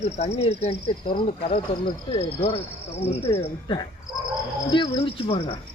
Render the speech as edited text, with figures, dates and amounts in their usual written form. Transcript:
தண்ணி இருக்குன்ட்டு திறந்து கதவை திறந்துட்டு டோரை திறந்துட்டு விட்டேன். அப்படியே விழுந்துச்சு பாருங்க.